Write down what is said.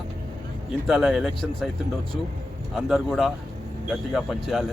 ఇంతలా ఎలక్షన్స్ అవుతుండొచ్చు, అందరు కూడా గట్టిగా పనిచేయాలి.